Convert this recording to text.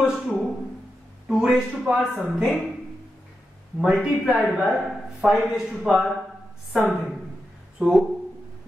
To 2 raised to power something multiplied by 5 raised to power something. So